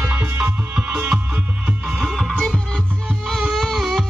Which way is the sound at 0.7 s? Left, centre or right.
Centre.